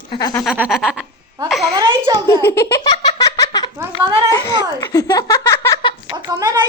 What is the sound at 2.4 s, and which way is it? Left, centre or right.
Giggle, centre.